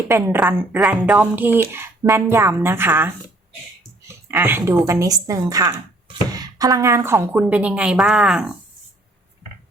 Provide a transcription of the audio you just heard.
เป็น random ที่แม่นยำนะคะ อ่ะดูกันนิดนึงค่ะ พลังงานของคุณเป็นยังไงบ้าง